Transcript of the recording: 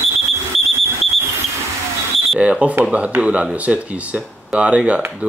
Qof walba haddii uu ilaaliyo seedkiisa gaariga.